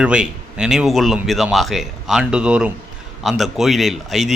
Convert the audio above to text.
நிகழ்வை நினைவு கொள்ளும் விதமாக ஆண்டுதோறும் அந்த கோயிலில்.